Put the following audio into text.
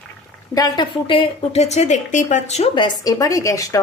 ডালটা ফুটে উঠেছে, দেখতেই পাচ্ছ। ব্যাস, এবারে গ্যাসটা